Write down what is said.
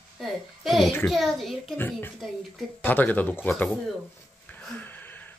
네. 네, 그럼 어떡해? 이렇게 해야지. 이렇게 했는데 여기다 이렇게 딱 바닥에다 놓고 갔다고? 갔어요.